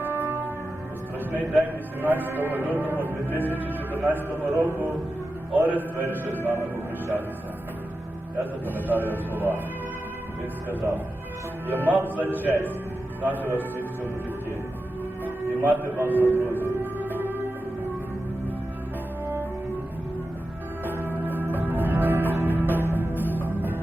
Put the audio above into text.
У страшний день 18 лютого 2014 року Орест вирішив з нами попрощатися. Я запам'ятав його слова. Він сказав: "Я мав за честь знати вас всіх в цьому житті і мати вас за друзів".